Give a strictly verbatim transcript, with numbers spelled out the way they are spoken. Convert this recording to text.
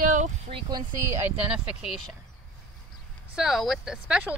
Frequency identification. So with the special